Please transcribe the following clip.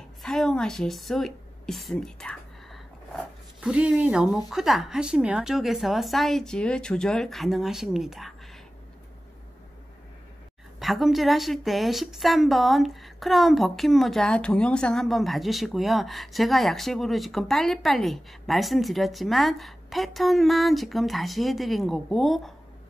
사용하실 수 있습니다. brim이 너무 크다 하시면 쪽에서 사이즈 조절 가능하십니다. 박음질 하실 때 13번 크라운 버킷 모자 동영상 한번 봐주시고요. 제가 약식으로 지금 빨리빨리 말씀드렸지만 패턴만 지금 다시 해드린 거고.